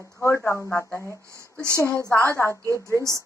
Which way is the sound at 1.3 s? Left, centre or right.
Right.